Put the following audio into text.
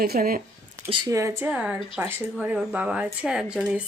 এখানে শুয়ে আছে, আর পাশের ঘরে ওর বাবা আছে, আর একজন।